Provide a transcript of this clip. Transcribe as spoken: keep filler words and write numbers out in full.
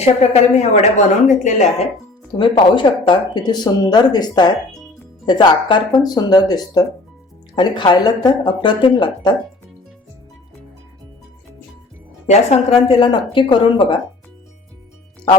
अशा प्रकारे मी ह्या वड्या बनवून घेतलेल्या आहेत. तुम्ही पाहू शकता किती सुंदर दिसत आहेत. त्याचा आकार पण सुंदर दिसतोय आणि खायला तर अप्रतिम लागतात. या संक्रांतीला नक्की करून बघा.